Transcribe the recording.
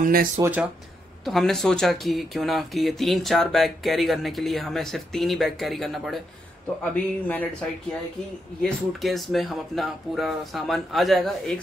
हमने सोचा कि क्यों ना कि ये 3-4 बैग कैरी करने के लिए हमें सिर्फ 3 ही बैग कैरी करना पड़े। तो अभी मैंने डिसाइड किया है कि ये सूटकेस में हम अपना पूरा सामान आ जाएगा। एक।